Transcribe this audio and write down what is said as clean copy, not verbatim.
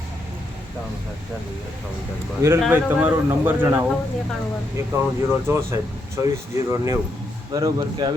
91740 58412. વિરલભાઈ, તમારો નંબર જણાવો. 91 064 26090. બરોબર, કે આવી.